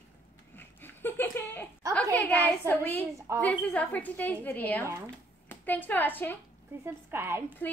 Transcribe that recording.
Okay, guys, so this is all for today's video. Thanks for watching. Please subscribe.